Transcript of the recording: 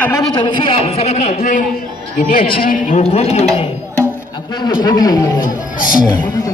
Monitor fie a wo nsa bɛka agorɔ yi, yɛne akyiri yɛwɔ kuro pii yɛ agorɔ yi wɔ kuro bi yɛ.